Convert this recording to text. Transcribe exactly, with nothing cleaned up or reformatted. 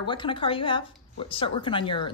What kind of car you have? Start working on your